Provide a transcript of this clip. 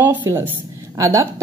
Prófilas, adaptadas.